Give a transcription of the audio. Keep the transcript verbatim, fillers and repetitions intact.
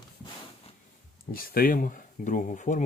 Дістаємо другу форму.